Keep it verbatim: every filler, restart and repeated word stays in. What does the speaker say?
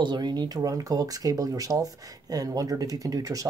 Or you need to run coax cable yourself and wondered if you can do it yourself.